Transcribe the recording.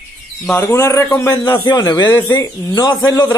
Algunas recomendaciones, voy a decir, no hacerlo.